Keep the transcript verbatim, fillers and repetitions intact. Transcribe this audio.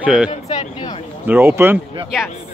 Okay. Appointments at noon. They're open? Yes.